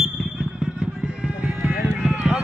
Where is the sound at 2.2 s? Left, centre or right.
Centre.